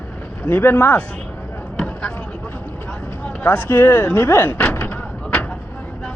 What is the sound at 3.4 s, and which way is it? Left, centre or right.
Speech, left.